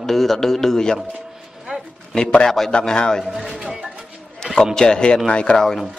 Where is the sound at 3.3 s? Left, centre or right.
Centre.